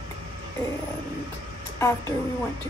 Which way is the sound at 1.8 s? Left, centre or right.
Centre.